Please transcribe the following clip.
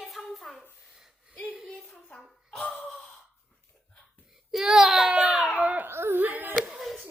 상상. 일기의 상상. 으아.